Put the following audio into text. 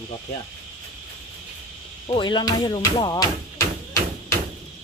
Ôi, lo nó lùm lọ.